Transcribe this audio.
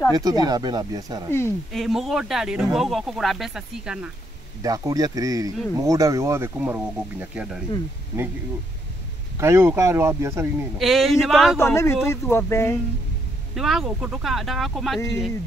Nĩ tũthiĩ na mbere na biacara. Ĩ mũgũnda rĩ, rĩu wauga ũkũgũra mbeca cigana? Ndakũria atĩrĩrĩ, mũgũnda wĩ wothe kuma rũgongo nginya kĩanda rĩ, kaĩ ũyũ karĩ wa biacara-inĩ ĩno? Ĩ nĩ wa Tondũ nĩ witũ gũkũ. ithuothe. Nĩ wa gũkũ, ndagakũmakie.